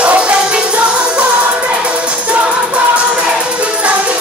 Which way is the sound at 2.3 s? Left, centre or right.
Right.